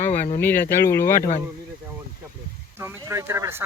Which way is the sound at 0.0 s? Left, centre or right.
Left.